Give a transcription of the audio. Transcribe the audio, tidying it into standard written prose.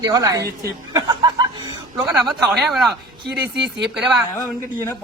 เดียวเท่าไหร่ 40 รถกระดาษมาเถ่าแห้งไปหน่อยขี่ได้40ก็ได้ป่ะ แต่ว่ามันก็ดีนะ